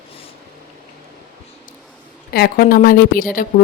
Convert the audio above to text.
এখন আমার এই পিঠাটা পুরো।